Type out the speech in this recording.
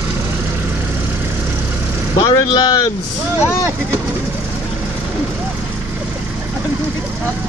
Barren lands.